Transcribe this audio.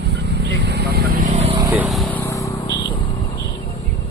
ठीक है, आपका। ठीक।